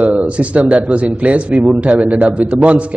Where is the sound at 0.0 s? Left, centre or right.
Right.